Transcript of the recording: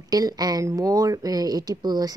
Till and more 80 plus.